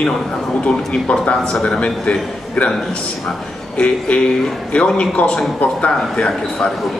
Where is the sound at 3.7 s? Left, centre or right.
Left.